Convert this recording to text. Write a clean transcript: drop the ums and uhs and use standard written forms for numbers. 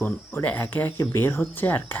ওরা একে একে বের হচ্ছে আর।